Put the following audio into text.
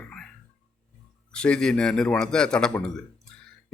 செய்தி நிறுவனத்தை தடை பண்ணுது.